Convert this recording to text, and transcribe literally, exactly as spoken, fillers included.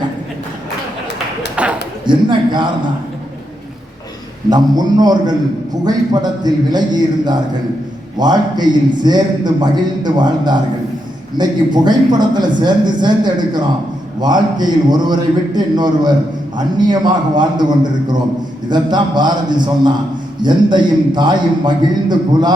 என்ன காரணம்? நம் முன்னோர்கள் புகைப்படத்தில் விலகி இருந்தார்கள், வாழ்க்கையில் சேர்ந்து மகிழ்ந்து வாழ்ந்தார்கள். இன்னைக்கு புகைப்படத்தில் சேர்ந்து சேர்ந்து எடுக்கிறோம், வாழ்க்கையில் ஒருவரை விட்டு இன்னொருவர் அந்நியமாக வாழ்ந்து கொண்டிருக்கிறோம். இதைத்தான் பாரதி சொன்னான், எந்தையும் தாயும் மகிழ்ந்து குலா.